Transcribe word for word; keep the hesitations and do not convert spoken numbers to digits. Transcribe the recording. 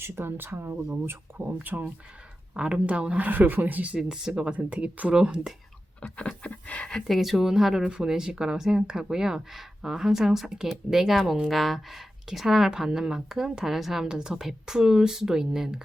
주변 상황도 너무 좋고 엄청 아름다운 하루를 보내실 수 있을 것 같은데 되게 부러운데요. 되게 좋은 하루를 보내실 거라고 생각하고요. 어, 항상 사- 이렇게 내가 뭔가 이렇게 사랑을 받는 만큼 다른 사람들도 더 베풀 수도 있는.